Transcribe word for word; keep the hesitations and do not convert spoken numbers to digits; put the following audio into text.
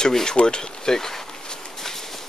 Two inch wood thick.